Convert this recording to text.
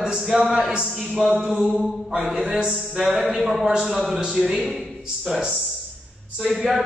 This gamma is equal to, or it is directly proportional to the shearing stress. So if you are